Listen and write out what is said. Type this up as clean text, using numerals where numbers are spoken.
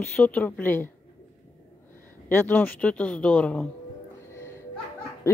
700 рублей. Я думаю, что это здорово.